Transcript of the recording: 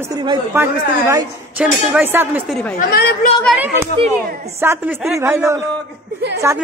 मिस्त्री भाई, 5 मिस्त्री भाई, 6 मिस्त्री भाई, 7 मिस्त्री भाई, हमारे ब्लॉगर ही मिस्त्री है। 7 मिस्त्री भाई लोग, 7।